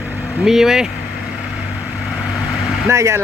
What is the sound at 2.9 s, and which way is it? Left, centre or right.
Speech, right.